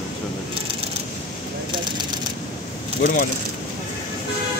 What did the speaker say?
Good morning.